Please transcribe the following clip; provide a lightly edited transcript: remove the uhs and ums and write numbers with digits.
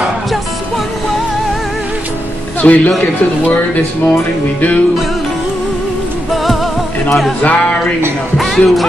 Just one word. So we look into the Word this morning, we do, and are desiring and are pursuing.